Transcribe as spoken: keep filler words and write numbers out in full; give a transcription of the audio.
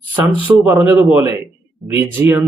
സൺസു പറഞ്ഞതുപോലെ വിജയം.